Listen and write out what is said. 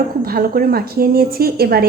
খুব ভালো করে মাখিয়ে নিয়েছি। এবারে।